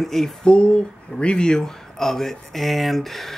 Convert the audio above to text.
A full review of it, and